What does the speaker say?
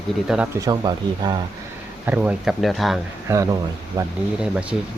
ยินดีต้อนรับสู่ช่องบ่าวทีพารวยกับแนวทางฮานอย วันนี้ได้มาเช็ค